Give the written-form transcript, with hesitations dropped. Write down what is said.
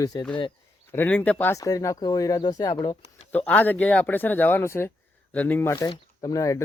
છે, એટલે રનિંગ તે પાસ કરી નાખો એવો ઈરાદો છે આપણો. તો આ જગ્યાએ આપણે છે ને જવાનું છે રનિંગ માટે. તમને એડ્રેસ.